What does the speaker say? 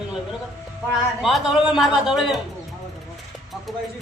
બરોબર. પણ આ વાત બરોબર, મારી વાત બરોબર. મકુભાઈ.